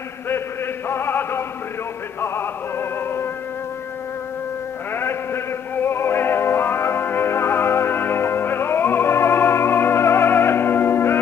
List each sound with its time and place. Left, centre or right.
0.8 s music: left
4.9 s a sound: left
5.9 s music: left